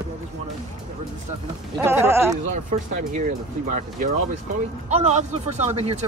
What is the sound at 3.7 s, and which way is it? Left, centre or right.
Speech, right.